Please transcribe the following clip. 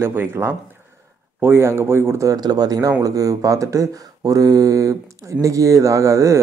போய்க்கலாம். போய் அங்கே போய் கொடுத்த இடத்துல பார்த்தீங்கன்னா உங்களுக்கு பார்த்துட்டு ஒரு இன்றைக்கி இது ஆகாது.